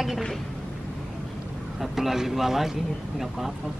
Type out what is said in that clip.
Lagi berarti. Satu lagi, dua lagi, nggak apa-apa.